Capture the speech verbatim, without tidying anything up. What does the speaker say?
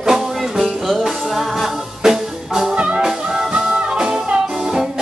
Calling me a slob.